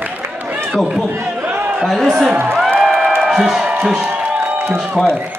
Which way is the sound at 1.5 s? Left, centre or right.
Right.